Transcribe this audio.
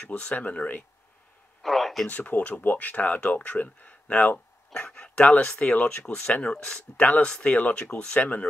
Seminary. Right. In support of Watchtower doctrine. Now, Dallas Theological Seminary.